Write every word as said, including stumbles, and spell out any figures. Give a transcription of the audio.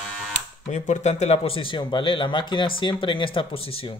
Muy importante la posición, ¿vale? La máquina siempre en esta posición.